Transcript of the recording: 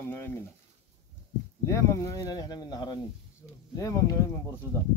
ممنوعين منها؟ ليه ممنوعين نحن من نهر النيل؟ ليه ممنوعين من بورسودان؟